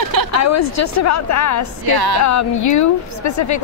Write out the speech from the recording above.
I was just about to ask if you specifically.